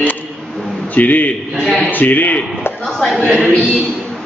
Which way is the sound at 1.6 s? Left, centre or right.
Centre.